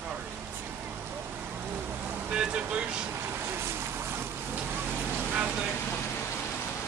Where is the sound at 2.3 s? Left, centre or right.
Right.